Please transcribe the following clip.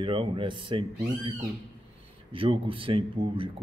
Né, sem público, jogo sem público.